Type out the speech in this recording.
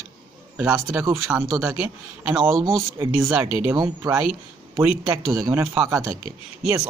রাস্তাটা খুব শান্ত থাকে, অ্যান্ড অলমোস্ট ডিজার্টেড, এবং প্রায় পরিত্যক্ত থাকে, মানে ফাঁকা থাকে। ইয়েস।